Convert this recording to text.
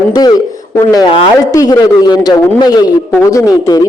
வந்து உன்னை ஆழ்த்துகிறது என்ற உண்மையை இப்போது நீ தெரிந்து.